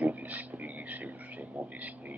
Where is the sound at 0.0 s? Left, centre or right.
Right.